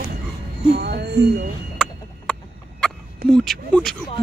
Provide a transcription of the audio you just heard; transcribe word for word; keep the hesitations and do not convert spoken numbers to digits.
Mooch, mooch.